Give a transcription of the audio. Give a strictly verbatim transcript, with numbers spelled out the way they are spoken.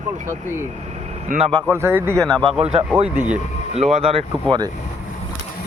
না, বাকলসা এইদিকে না, বাকলসা ওই দিকে, লোহাদার একটু পরে।